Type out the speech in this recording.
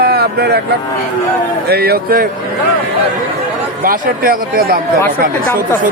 আপনার 1 লাখ এই হচ্ছে 62,000 টাকা দাম। 62 দাম।